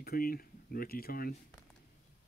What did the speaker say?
Queen, rookie card.